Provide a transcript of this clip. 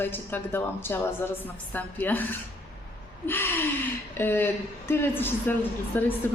Słuchajcie, tak dałam ciała zaraz na wstępie. Tyle, co się zarejestrowałam.